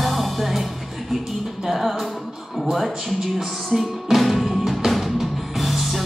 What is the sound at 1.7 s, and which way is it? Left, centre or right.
Music, centre.